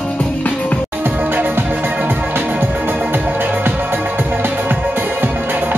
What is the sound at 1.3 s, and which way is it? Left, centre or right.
Music, right.